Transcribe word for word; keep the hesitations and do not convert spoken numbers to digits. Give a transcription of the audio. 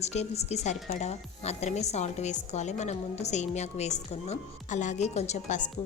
వెజిటేబుల్స్కి సరిపడా మాత్రమే సాల్ట్ వేసుకోవాలి. మనం ముందు సేమియాకు వేసుకున్నాం. అలాగే కొంచెం పసుపు.